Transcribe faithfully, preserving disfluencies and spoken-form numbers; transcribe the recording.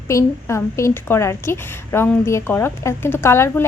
Paint paint করা আর কি, রং দিয়ে করা, কিন্তু কালারগুলো।